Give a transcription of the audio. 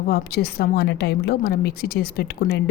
of చేస్తాము అన్న టైంలో మనం మిక్సీ చేసి పెట్టుకున్న ఎండు